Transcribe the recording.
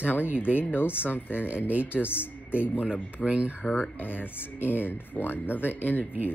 Telling you, they know something, and they want to bring her ass in for another interview.